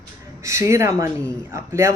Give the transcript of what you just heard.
श्रीरामानी आपल्या.